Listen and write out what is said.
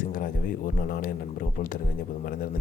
சிங்கராஜாவை ஒரு நாள் நானே என் நண்பர்கள் போல் தெரிஞ்ச போது மறைந்திருந்த.